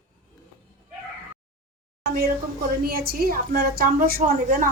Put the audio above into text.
আমি এরকম করে নিয়েছি, আপনারা চামড়া সহ নেবেন।